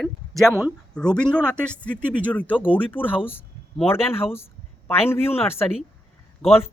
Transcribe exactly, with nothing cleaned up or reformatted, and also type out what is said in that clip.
যেমন রবীন্দ্রনাথের স্মৃতি বিজড়িত Gauripur house, Morgan house, pine view nursery, golf.